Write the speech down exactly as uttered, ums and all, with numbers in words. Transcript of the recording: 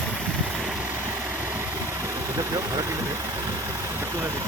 ગજબ છે, ભારત નથી, ઘટતું નથી.